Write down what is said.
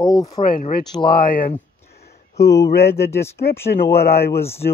Old friend Rich Lyon, who read the description of what I was